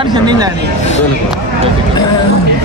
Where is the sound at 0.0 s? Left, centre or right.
Centre.